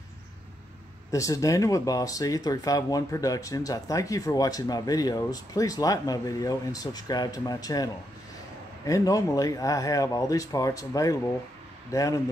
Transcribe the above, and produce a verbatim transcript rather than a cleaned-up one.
This is Daniel with Boss C three five one Productions. I thank you for watching my videos. Please like my video and subscribe to my channel. And normally I have all these parts available down in the